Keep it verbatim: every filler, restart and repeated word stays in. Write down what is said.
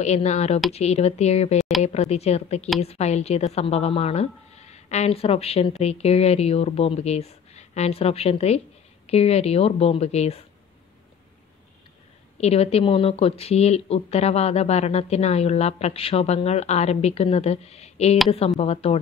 എന്ന് ആരോപിച്ച് ഇരുപത്തിയേഴ് പേരെ പ്രതി ചേർത്ത് കേസ് ഫയൽ ചെയ്ത സംഭവമാണ്? Answer option three Keezhariyur bomb case. Answer option three Keezhariyur bomb case. ഇരുപത്തിമൂന്ന് കൊച്ചിയിൽ ഉത്തരവാദ ഭരണത്തിനായുള്ള പ്രക്ഷോഭങ്ങൾ ആരംഭിക്കുന്നത് ഏത് സംഭവത്തോടെ?